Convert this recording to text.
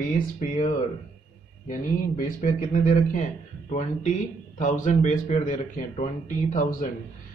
Base pair, यानी base pair कितने दे रखे हैं, 20,000 बेस पेयर दे रखे हैं, 20,000।